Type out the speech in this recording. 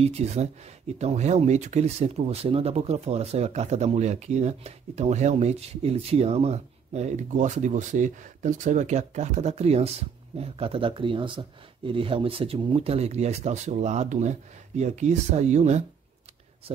Né? Então, realmente, o que ele sente por você não é da boca para fora. Saiu a carta da mulher aqui, né? Então, realmente, ele te ama, né? Ele gosta de você. Tanto que saiu aqui a carta da criança, né? A carta da criança, ele realmente sente muita alegria estar ao seu lado, né? E aqui saiu, né?